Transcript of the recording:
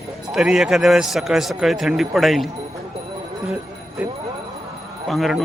तरी एखाद्या वेळेस सकाळी सकाळी थंडी पडायली तर ते पांघरण.